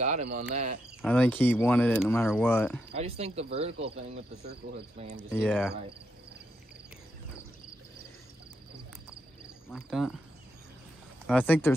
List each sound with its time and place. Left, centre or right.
0.0 s speech: right
1.0 s speech: centre
2.9 s speech: right
5.1 s speech: centre
9.7 s speech: centre
11.2 s speech: centre